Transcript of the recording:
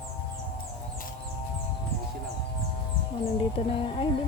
Oh, nandito na yung, ay, hindi.